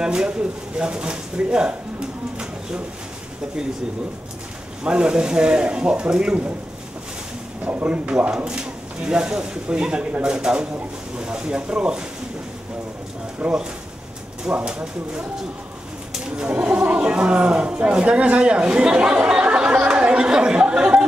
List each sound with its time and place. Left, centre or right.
0.0 s speech: centre
4.8 s speech: right
7.6 s speech: right
13.4 s speech: right
16.3 s a sound: centre
16.9 s speech: right